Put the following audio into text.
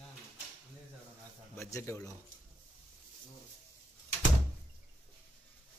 Budget எவ்வளோ?